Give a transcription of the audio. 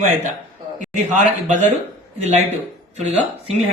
అవుతా. ఇది హారన్, ఇది బజరు, ఇది లైట్. చూడుగా సింగిల్.